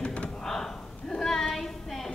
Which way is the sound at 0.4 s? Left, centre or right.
Centre.